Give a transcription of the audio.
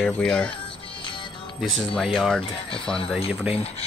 Here we are. This is my yard from the evening.